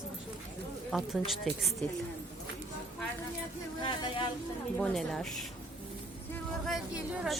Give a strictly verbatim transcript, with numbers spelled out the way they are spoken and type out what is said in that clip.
Atınç Tekstil. Boneler.